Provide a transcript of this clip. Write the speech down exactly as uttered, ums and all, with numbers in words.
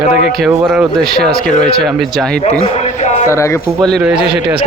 ঢাকা থেকে খেপুপাড়ার উদ্দেশ্যে আজকে রয়েছে আমি জাহিদ তিন, তার আগে পুপালি রয়েছে, সেটি আজকে।